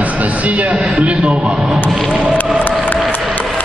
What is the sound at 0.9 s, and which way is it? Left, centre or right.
Speech, right.